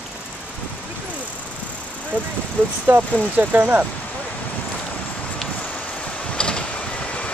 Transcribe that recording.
Let's stop and check our map.